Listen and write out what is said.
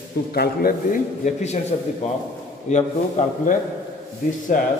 To calculate the efficiency of the pump, we have to calculate discharge.